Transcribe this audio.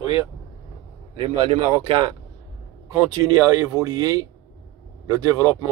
Les Marocains continuent à évoluer. Le développement.